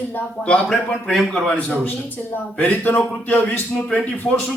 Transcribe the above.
Love one another. તો આપણે પણ પ્રેમ કરવાની જરૂર છે. So we need to love. પ્રેરિતોનો કૃત્ય 20 નું 24 શું?